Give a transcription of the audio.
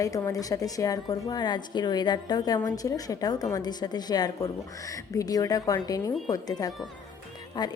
তোমাদের সাথে শেয়ার করব। আর আজকের ওয়েদারটাও কেমন ছিল সেটাও তোমাদের সাথে শেয়ার করব। ভিডিওটা কন্টিনিউ করতে থাকো। আর।